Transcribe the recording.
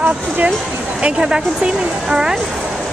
Oxygen and come back and see me, all right?